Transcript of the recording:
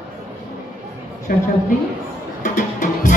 Cha-cha, please.